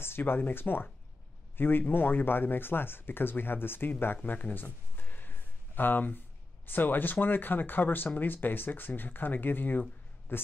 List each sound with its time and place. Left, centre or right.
0.0 s speech: left
4.2 s speech: left